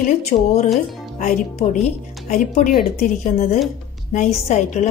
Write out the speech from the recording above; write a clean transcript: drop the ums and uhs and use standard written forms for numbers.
ഇതിൽ ചോറ്, അരിപ്പൊടി എടുത്തിരിക്കുന്നത് നൈസായിട്ടുള്ള